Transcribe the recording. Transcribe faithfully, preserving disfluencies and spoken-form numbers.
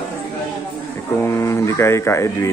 Eh, kung hindi kay Ka Edwin,